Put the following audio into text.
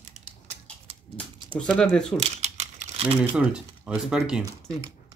Cursata de Surge. Mainly Surge o Sparking. Sí.